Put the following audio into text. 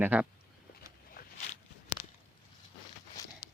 นะครับ